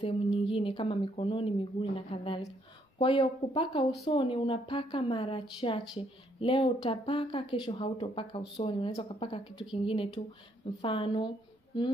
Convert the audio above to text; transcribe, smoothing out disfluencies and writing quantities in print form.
Sehemu nyingine kama mikononi, miguuni na kadhalika. Kwa hiyo kupaka usoni unapaka mara chache. Leo utapaka, kesho hautopaka usoni. Unaweza ukapaka kitu kingine tu, mfano.